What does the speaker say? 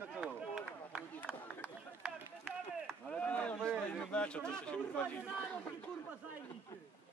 Ale nie, meczu to się kurwa dziwi. Kurwa, zajmij się!